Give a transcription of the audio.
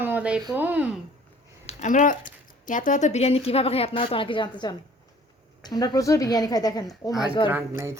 আলাইকুম। আমরা এত এত বিরিয়ানি কিভাবে খাই আপনারা তো অনেকে জানতে চান। আমরা প্রচুর বিরিয়ানি খাই, দেখেন। ও মাই গড। কারেন্ট নেই।